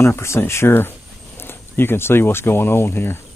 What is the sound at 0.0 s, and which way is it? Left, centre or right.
Speech, left.